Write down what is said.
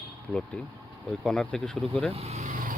প্লটটি ওই কর্নার থেকে শুরু করে।